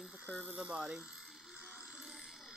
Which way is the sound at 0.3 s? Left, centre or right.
Right.